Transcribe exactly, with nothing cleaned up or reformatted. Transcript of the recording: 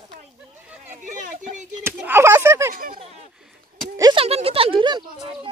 Awas. Eh, sampean kita tanduran.